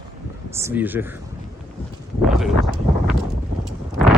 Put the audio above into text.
Свіжих могил.